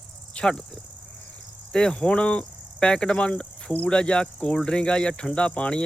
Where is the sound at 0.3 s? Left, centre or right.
Centre.